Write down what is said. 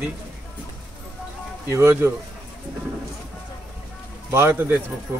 ఈరోజు భారతదేశపు.